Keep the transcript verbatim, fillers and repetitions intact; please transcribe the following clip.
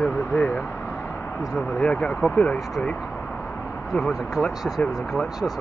Over there, he's over there. I got a copyright strike. I don't know if it was a glitch, they said it was a glitch or something.